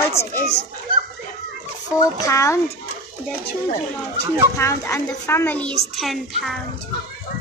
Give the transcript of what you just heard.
Is £4, the children are £2, and the family is £10.